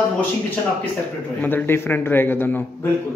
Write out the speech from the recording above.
Washing kitchen आपकी separate रहेगी, मतलब डिफरेंट रहेगा दोनों। बिल्कुल।